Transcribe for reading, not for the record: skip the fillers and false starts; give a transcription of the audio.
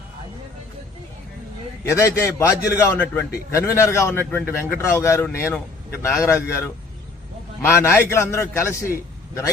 ఏదైతే బాధ్యులుగా ఉన్నటువంటి కన్వీనర్గా ఉన్నటువంటి వెంకట్రావు గారు, నేను, ఇక్కడ నాగరాజు గారు, మా నాయకులందరూ కలిసి.